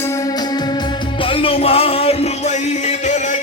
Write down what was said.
పలుమార్లు.